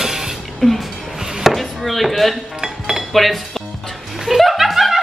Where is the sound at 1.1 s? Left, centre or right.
Centre.